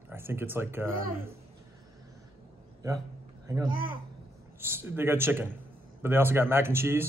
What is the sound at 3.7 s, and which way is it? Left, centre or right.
Speech, right.